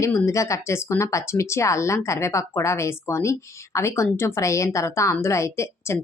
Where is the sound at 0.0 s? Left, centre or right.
Left.